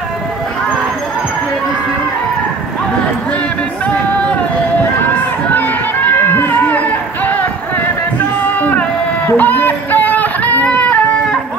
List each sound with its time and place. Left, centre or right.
3.8 s music: left
5.0 s run: left
8.5 s music: left
9.3 s a sound: left